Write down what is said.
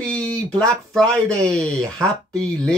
Happy Black Friday! Happy